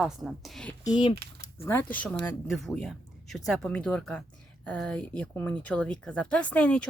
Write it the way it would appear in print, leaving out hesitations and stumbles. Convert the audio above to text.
І знаєте, що мене дивує? Що ця помідорка, яку мені чоловік казав, та з неї нічого.